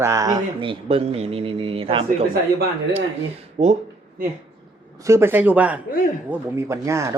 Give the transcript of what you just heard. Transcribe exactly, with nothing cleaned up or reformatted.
นี่ นี่เบิ่งนี่นี่นี่นี่ท่านผู้ชม ซื้อไปใส่อยู่บ้านอยู่ได้ไงนี่ โอ้ นี่ ซื้อไปใส่อยู่บ้าน เออ โอ้ยบ่มีปัญญา.